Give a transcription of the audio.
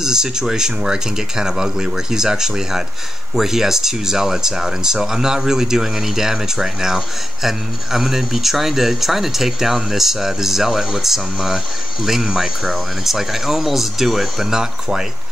Is a situation where I can get kind of ugly, where he's actually had, where he has two zealots out, and so I'm not really doing any damage right now, and I'm going to be trying to take down this zealot with some Ling micro, and it's like I almost do it, but not quite.